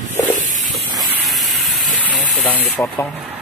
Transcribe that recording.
Ini sedang dipotong.